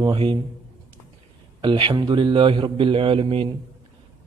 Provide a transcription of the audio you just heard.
الرحيم. الحمد لله رب العالمين.